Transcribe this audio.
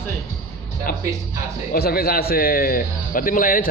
Servis AC. Oh, servis AC. Berarti melayani.